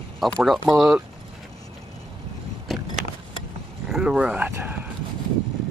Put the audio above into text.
I forgot my. All right.